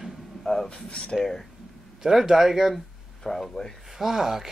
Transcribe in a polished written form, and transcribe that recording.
Of stair. Did I die again? Probably. Fuck.